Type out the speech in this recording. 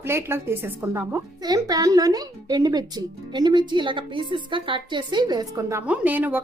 ప్లేట్లోకి తీసేసుకుందాము. Same pan లోనే ఎండుమిర్చి ఇలాగ పీసెస్ గా కట్ చేసి వేసుకుందాము. నేను